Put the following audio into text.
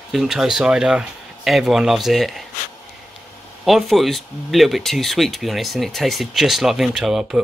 Vimto cider, everyone loves it. I thought it was a little bit too sweet, to be honest, and it tasted just like Vimto. I put